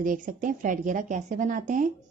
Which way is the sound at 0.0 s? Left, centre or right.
Right.